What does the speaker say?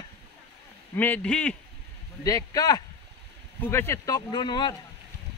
Medhi, Deka pu kachetokdun amat.